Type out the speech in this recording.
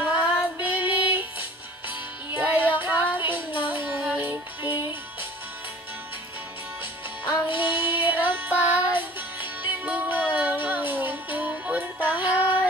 Mabilis, yayakapin ng mahigpit. Ang hirap pag di mo alam ang iyong pupuntahan.